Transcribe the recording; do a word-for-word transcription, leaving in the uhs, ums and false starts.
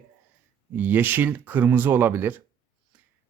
Yeşil, kırmızı olabilir.